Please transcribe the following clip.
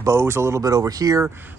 Bows a little bit over here.